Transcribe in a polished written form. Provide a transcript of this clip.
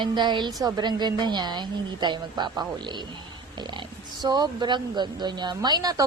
And dahil sobrang ganda niya, hindi tayo magpapahuli. Ayan. Sobrang ganda niya. Mine na to.